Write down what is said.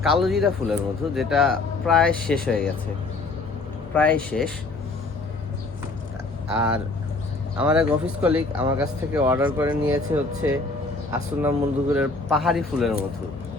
কালোজিরা ফুলের মধু, যেটা প্রায় শেষ হয়ে গেছে, প্রায় শেষ। আর আমার এক অফিস কলিগ আমার কাছ থেকে অর্ডার করে নিয়েছে হচ্ছে আসুনা মধুপুরের পাহাড়ি ফুলের মধু।